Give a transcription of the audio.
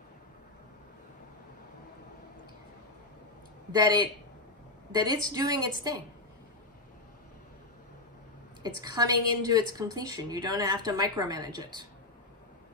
That it's doing its thing. It's coming into its completion. You don't have to micromanage it.